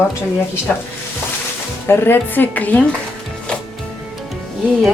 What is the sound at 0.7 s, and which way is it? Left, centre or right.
Speech, centre.